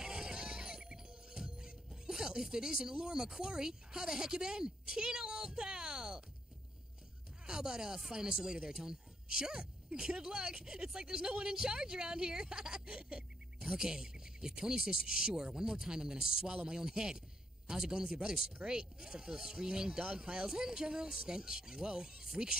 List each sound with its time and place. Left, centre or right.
0.0 s music: right
1.9 s speech: centre
7.4 s a woman's voice: right
13.6 s a woman's voice: centre